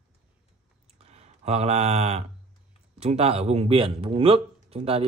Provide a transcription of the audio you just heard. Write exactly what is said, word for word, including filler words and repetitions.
Hoặc là chúng ta ở vùng biển, vùng nước, chúng ta đi.